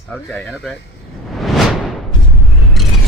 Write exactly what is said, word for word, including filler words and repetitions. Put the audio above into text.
Okay, in a bit.